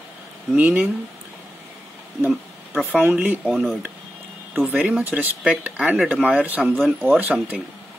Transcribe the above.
Meaning, profoundly honored. To very much respect and admire someone or something.